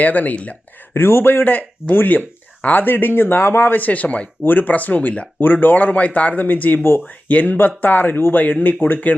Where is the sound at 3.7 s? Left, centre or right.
Left.